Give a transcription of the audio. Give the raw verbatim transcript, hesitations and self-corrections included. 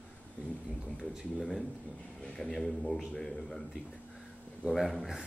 Incomprensiblement, que n'hi havia molts de l'antic govern.